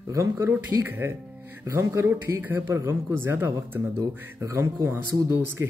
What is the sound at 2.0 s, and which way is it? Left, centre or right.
Speech, right.